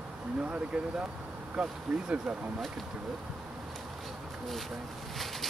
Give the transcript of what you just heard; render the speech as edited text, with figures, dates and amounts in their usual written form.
Do you know how to get it out? I've got tweezers at home, I could do it. Cool, thanks.